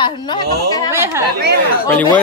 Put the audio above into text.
No sé cómo se llama. Pelihueso.